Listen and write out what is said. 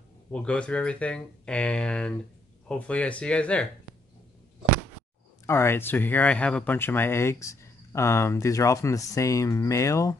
We'll go through everything and hopefully I see you guys there. Alright, so here I have a bunch of my eggs. These are all from the same male.